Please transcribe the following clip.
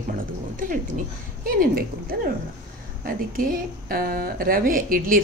ಮಾಡೋದು ಅಂತ ಹೇಳ್ತೀನಿ. ಏನೇನು ಬೇಕು ಅಂತ ನೋಡೋಣ. ಅದಕ್ಕೆ ರವೆ, ಇಡ್ಲಿ.